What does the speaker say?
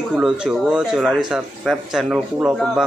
Gulo Jawa, aja lali subscribe channel kula Kembang.